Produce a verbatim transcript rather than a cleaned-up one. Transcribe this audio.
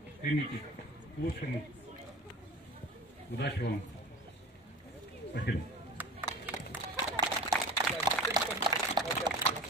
Стремитесь к лучшему. Удачи вам. Спасибо.